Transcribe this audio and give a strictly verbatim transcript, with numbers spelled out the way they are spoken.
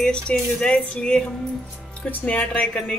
Taste change हो जाए, इसलिए हम कुछ नया ट्राई करने।